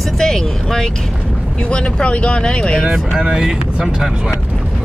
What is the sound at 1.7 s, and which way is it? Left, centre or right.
Speech, left.